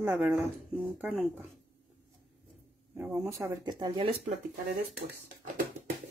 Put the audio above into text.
La verdad, nunca, nunca. Pero vamos a ver qué tal. Ya les platicaré después.